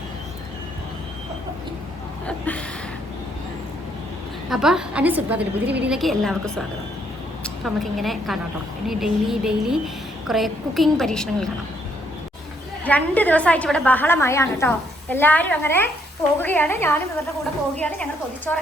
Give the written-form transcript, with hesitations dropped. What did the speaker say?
അപ്പോൾ അനുസുൽപാദിന്റെ പുതിയ വീഡിയോയിലേക്ക് എല്ലാവർക്കും സ്വാഗതം. അപ്പോൾ നമുക്കിങ്ങനെ കാണാം കേട്ടോ. ഇനി ഡെയിലി ഡെയിലി കുറേ കുക്കിംഗ് പരീക്ഷണങ്ങൾ കാണാം. 2 ദിവസമായിട്ട് ഇവിടെ ബഹളമായാണ് കേട്ടോ. എല്ലാവരും അങ്ങനെ പോകുകയാണ്, ഞാനും ഇവരുടെ കൂടെ പോവുകയാണ്. ഞങ്ങൾ പൊതിച്ചോറ്.